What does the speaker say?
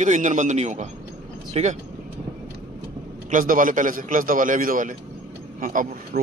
तो इंजन बंद नहीं होगा, ठीक है। क्लच दबा ले पहले से, क्लच दबा ले, अभी दबा ले। हाँ अब।